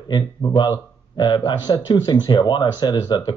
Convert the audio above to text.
I've said two things here. One I've said is that the